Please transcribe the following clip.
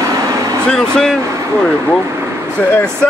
See what I'm saying? Go ahead, bro. And